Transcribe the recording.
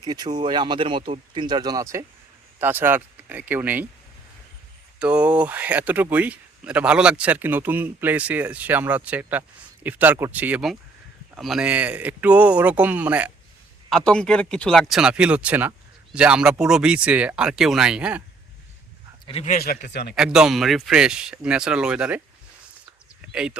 কিছু ওই আমাদের মতো তিন চারজন আছে, তাছাড়া আর কেউ নেই। তো এতটুকুই, এটা ভালো লাগছে আর কি। নতুন প্লেসে এসে আমরা হচ্ছে একটা ইফতার করছি এবং মানে একটুও ওরকম মানে আতঙ্কের কিছু লাগছে না, ফিল হচ্ছে না যে আমরা পুরো বিচে আর কেউ নাই। হ্যাঁ, রিফ্রেশ লাগতেছে অনেক, একদম রিফ্রেশ ন্যাচারাল ওয়েদারে। এই তো।